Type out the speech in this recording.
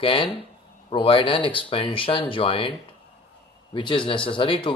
can provide an expansion joint which is necessary to